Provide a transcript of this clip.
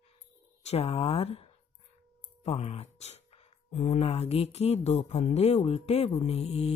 4, 5। ऊन आगे की, 2 फंदे उल्टे बुने।